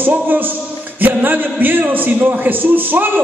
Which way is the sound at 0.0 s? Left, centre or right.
Right.